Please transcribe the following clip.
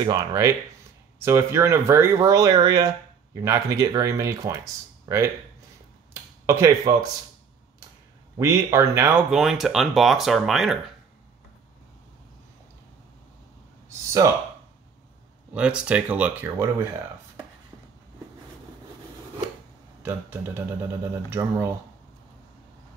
Right? So if you're in a very rural area, you're not going to get very many coins, right? Okay, folks, we are now going to unbox our miner. So let's take a look here. What do we have? Dun, dun, dun, dun, dun, dun, dun, dun, dun, drum roll.